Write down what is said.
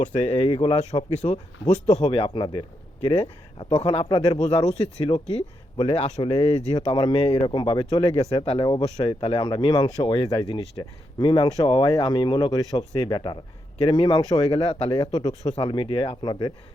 করছে, এইগুলা সব কিছু বুঝতে হবে আপনাদের। কিরে তখন আপনাদের বোঝার উচিত ছিল কি বলে আসলে যেহেতু আমার মেয়ে এরকমভাবে চলে গেছে, তাহলে অবশ্যই তাহলে আমরা মীমাংস হয়ে যাই জিনিসটা। মীমাংস হওয়াই আমি মনে করি সবচেয়ে বেটার। কিরে মীমাংস হয়ে গেলে তাহলে এতটুকু সোশ্যাল মিডিয়ায় আপনাদের।